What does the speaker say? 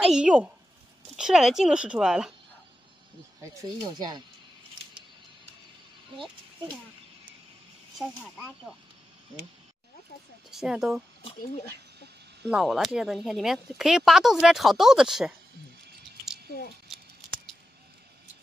哎呦，吃来的劲都使出来了。还吹一口线。这什么？小小大脚。嗯。现在都给你了。老了，这些东西，你看里面可以扒豆子出来炒豆子吃。对。